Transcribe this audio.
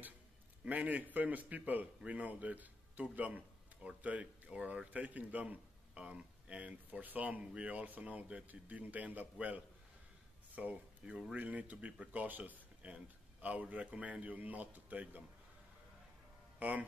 Many famous people we know that took them or are taking them, and for some we also know that it didn't end up well. So you really need to be precautious, and I would recommend you not to take them.